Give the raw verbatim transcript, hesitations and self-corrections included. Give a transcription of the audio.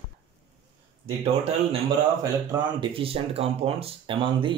The total number of electron deficient compounds among the